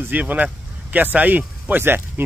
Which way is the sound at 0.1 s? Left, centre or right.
Right.